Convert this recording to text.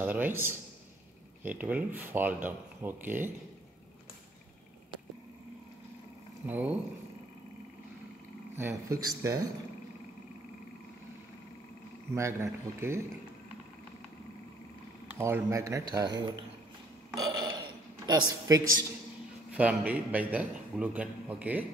Otherwise it will fall down. Okay, now I have fixed the magnet. Okay, all magnet I have as fixed firmly by the glue gun. Okay.